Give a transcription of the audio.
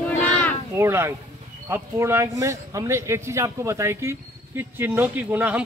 पूर्णांक। अब पूर्णांक में हमने एक चीज आपको बताई कि चिन्हों की गुणा हम।